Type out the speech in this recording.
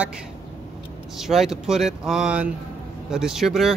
Let's try to put it on the distributor.